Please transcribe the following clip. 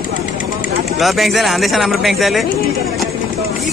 ल ब्याङ्क दाइले हान्दैछन् हाम्रो ब्याङ्क दाइले।